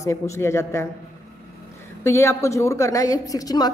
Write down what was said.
में पूछ लिया जाता है। तो ये आपको जरूर करना है, ये 16 मार्क्स।